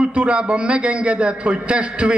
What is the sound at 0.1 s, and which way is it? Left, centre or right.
A man's voice, right.